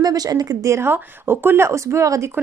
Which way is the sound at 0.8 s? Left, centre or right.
Right.